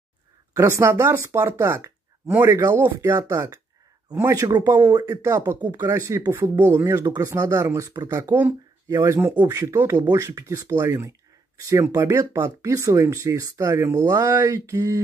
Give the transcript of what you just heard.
Краснодар, Спартак. Море голов и атак. В матче группового этапа Кубка России по футболу между Краснодаром и Спартаком я возьму общий тотал больше 5,5. Всем побед, подписываемся и ставим лайки.